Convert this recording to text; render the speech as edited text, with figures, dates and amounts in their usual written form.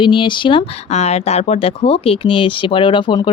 নিয়ে এসেছিলাম। আর তারপর দেখো কেক নিয়ে এসেছি, পরে ওরা ফোন করে।